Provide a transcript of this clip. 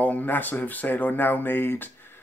NASA have said I now need